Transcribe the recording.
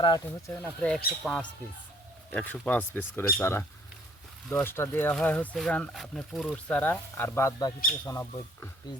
চারাটা হচ্ছে না প্রায় 105 পিস। 105 পিস করে চারা। 10টা দেওয়া হয় হচ্ছে গান আপনি পুরুষ চারা, আর বাদ বাকি 95 পিস।